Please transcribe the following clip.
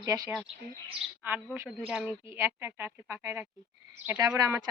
দেশে আসছি 8 বছর ধরে আমি কি একটা একটা আটকে পাকায় রাখি। এটা আবার আমার।